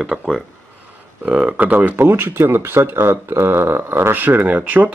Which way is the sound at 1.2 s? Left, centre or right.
Right.